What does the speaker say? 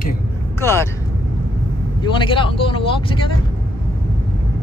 Good. You want to get out and go on a walk together?